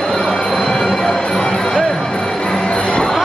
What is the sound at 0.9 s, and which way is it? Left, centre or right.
Music, centre.